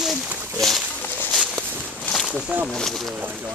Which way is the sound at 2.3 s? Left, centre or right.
Centre.